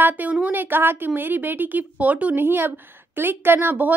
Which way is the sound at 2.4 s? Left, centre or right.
Right.